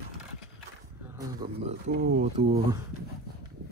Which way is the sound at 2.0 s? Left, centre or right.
Right.